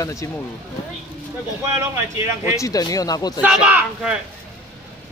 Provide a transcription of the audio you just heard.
的金目鲈，我记得你有拿过整箱。